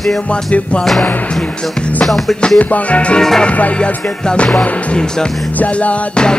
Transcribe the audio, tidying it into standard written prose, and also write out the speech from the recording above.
Them at the ranking. Stumble the bank, the fires get a spanking. Jala.